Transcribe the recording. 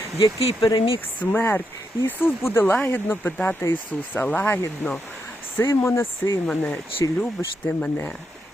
Який переміг смерть. Ісус буде лагідно питати Ісуса, лагідно: "Симоне, Симоне, чи любиш ти мене?"